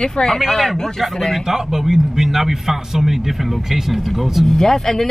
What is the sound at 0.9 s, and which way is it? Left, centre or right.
Speech, centre.